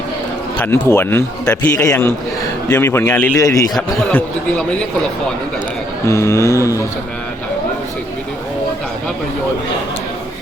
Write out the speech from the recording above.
ผันผวน แต่พี่ก็ยังมีผลงานเรื่อยๆดีครับ เพราะว่าเราจริงๆเราไม่ใช่คนละครตั้งแต่แรกอะ อืม คนโฆษณาถ่ายมิวสิกวิดีโอถ่ายภาพยนตร์